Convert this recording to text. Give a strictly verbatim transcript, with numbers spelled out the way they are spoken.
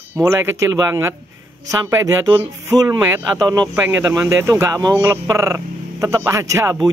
Mulai kecil banget sampai dia tuh full mat atau nopeng ya teman, dia itu nggak mau ngeleper, tetap aja bunyi.